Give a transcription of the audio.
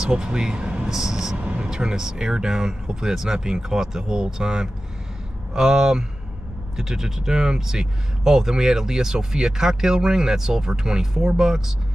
Hopefully this is, let me turn this air down. Hopefully that's not being caught the whole time. Let's see. Oh, then we had a Lia Sophia cocktail ring that sold for 24 bucks.